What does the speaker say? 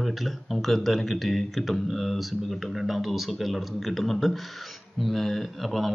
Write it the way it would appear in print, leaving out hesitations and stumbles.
വീട്ടിൽ നമുക്ക് എന്തായാലും കിട്ടും, സിമ്മ് കിട്ടും. രണ്ടാമത്തെ ദിവസമൊക്കെ എല്ലായിടത്തും കിട്ടുന്നുണ്ട്. അപ്പോൾ.